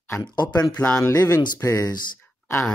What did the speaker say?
An open plan living space.